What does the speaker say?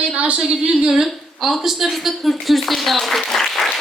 Ayşegül Ülgör'ü alkışlarınızla kürsüye davet ediyorum.